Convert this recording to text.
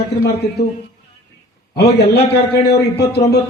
ಸಕ್ಕರೆ ಮಾರ್ತಿತ್ತು. ಅವಾಗ ಎಲ್ಲಾ ಕಾರ್ಖಾನೆಯವರು 29.